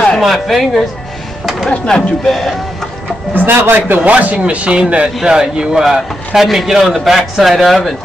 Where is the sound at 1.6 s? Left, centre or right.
Centre.